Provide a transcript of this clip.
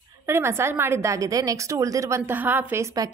ನೋಡಿ, massage ಮಾಡಿದ್ದಾಗಿದೆ. Next ಉಳಿದಿರುವಂತಹ face pack.